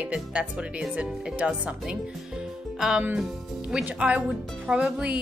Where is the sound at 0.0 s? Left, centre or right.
Centre.